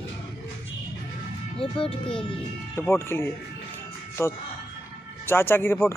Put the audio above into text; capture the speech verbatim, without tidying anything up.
Report के लिए। Report के लिए। तो चाचा की रिपोर्ट।